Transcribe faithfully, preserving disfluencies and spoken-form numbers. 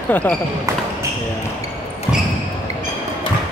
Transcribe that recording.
Yeah.